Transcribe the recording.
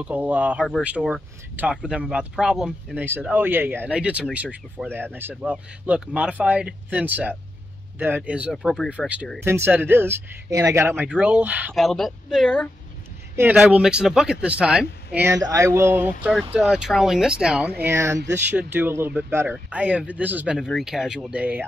Local hardware store, talked with them about the problem, and they said, oh yeah. And I did some research before that, and I said, well, look, modified thinset that is appropriate for exterior. Thinset it is, and I got out my drill, paddle bit there, and I will mix in a bucket this time, and I will start troweling this down, and this should do a little bit better. This has been a very casual day.